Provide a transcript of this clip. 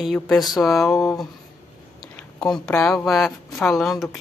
E o pessoal comprava falando que